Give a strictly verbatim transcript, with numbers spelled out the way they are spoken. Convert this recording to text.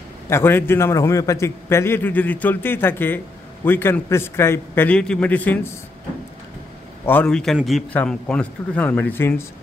এখন এর জন্য আমরা হোমিওপ্যাথিক প্যালিয়েটিভ যদি চলতেই থাকে, we can prescribe palliative medicines or we can give some constitutional medicines.